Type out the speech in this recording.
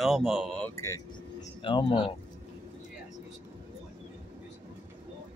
Elmo, okay. Elmo. Yes, he's a good boy. He's a good boy.